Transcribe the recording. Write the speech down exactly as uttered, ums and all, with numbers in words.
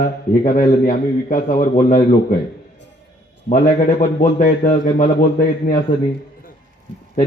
हे करायला नाही. आम्ही विकासावर बोलणारे लोक आहे. मल्याकडे पण बोलता येतं, काही मला बोलता येत नाही असं नाही.